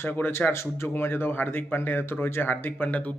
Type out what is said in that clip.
করেছে। আর সূর্যকুমার যাদব, হার্দিক পান্ডিয়া তো রয়েছে। হার্দিক পান্ডিয়া।